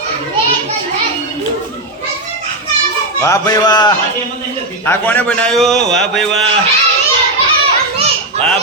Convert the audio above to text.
વાહ ભાઈ વાહ, આ કોને બનાવ્યું? વાહ ભાઈ વાહ, વાહ.